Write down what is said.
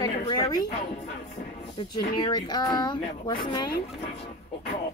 Rary, the generic, what's the name?